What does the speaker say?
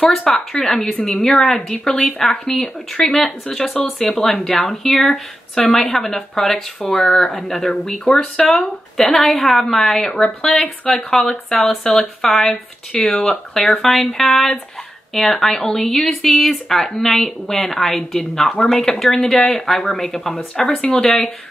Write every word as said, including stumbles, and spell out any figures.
For spot treatment, I'm using the Murad Deep Relief Acne Treatment. This is just a little sample I'm down here, so I might have enough product for another week or so. Then I have my Replenix Glycolic Salicylic five two Clarifying Pads, and I only use these at night when I did not wear makeup during the day. I wear makeup almost every single day.